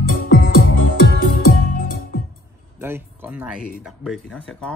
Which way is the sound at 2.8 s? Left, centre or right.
Centre.